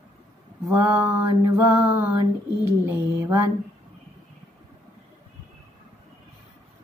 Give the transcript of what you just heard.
1 1 11.